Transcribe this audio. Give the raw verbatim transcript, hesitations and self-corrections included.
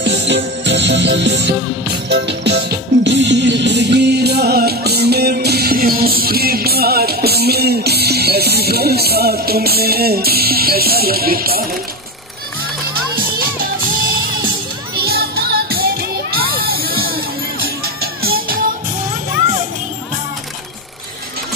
भीगी भीगी रात में मीठी मीठी बात में ऐसी बरसात में ऐसा लगता है।